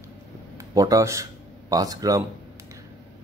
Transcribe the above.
Potash 5 gram.